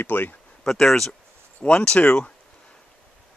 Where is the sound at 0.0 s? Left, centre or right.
Left.